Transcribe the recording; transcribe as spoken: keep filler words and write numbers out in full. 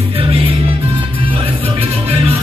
A mí, por eso mismo que no.